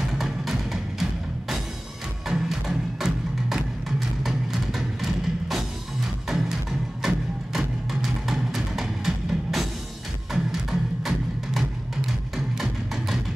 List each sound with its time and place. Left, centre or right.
0.2 s music: centre
2.2 s music: centre